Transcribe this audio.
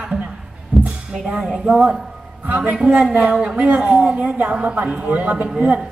ไม่ได้ไอ้ยอดเขาเป็นเพื่อนเราเรื่องแค่เนี้ยอย่าเอามาบั่นทอนมาเป็นเพื่อน